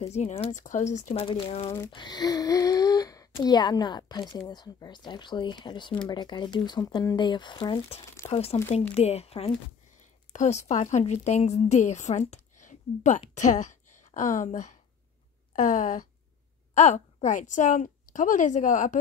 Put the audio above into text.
Because, you know, it's closest to my video. Yeah, I'm not posting this one first, actually. I just remembered I gotta do something different. Post something different. Post 500 things different. But, oh, right. So, a couple days ago, I